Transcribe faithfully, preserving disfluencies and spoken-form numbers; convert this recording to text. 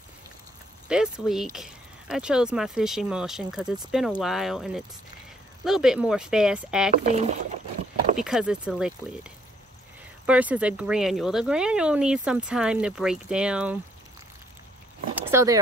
This week, I chose my fish emulsion because it's been a while and it's a little bit more fast acting because it's a liquid versus a granule. The granule needs some time to break down. So there